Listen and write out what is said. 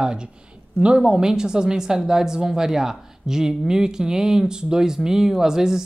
Normalmente essas mensalidades vão variar de 1.500, 2.000, às vezes.